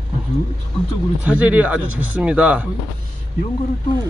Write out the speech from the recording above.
아주 적극적으로 화질이 아주 좋습니다. 이런 거를 또.